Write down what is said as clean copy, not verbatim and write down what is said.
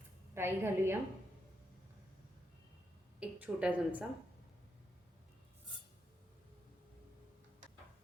राई घालूया एक छोटा चमचा.